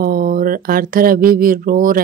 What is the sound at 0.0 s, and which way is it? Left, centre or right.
A woman's voice, right.